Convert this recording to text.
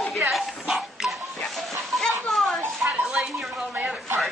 Yes. Yeah. Had it laying here with all my other cards.